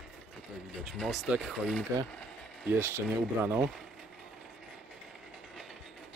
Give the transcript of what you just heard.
Tutaj widać mostek, choinkę, jeszcze nie ubraną.